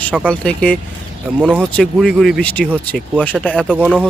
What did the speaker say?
সকাল থেকে মনে হচ্ছে গুড়ি গুড়ি বৃষ্টি হচ্ছে, কুয়াশাটা এত ঘন।